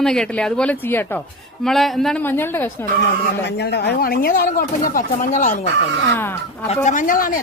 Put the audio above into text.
കേട്ടില്ലേ, അതുപോലെ ചെയ്യാട്ടോ. നമ്മളെ എന്താണ് മഞ്ഞളുടെ കഷ്ണം? മഞ്ഞളുടെ അത് ഉണങ്ങിയതായാലും കുഴപ്പമില്ല, പച്ചമഞ്ഞളായാലും കുഴപ്പമില്ല. പച്ചമഞ്ഞളാണ്.